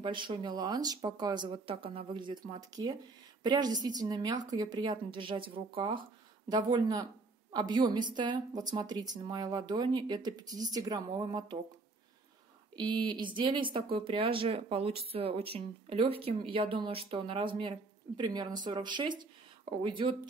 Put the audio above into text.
Большой меланж, показываю, вот так она выглядит в мотке. Пряжа действительно мягкая, ее приятно держать в руках. Довольно объемистая. Вот смотрите на мои ладони, это 50-граммовый моток. И изделие из такой пряжи получится очень легким. Я думаю, что на размер примерно 46 уйдет.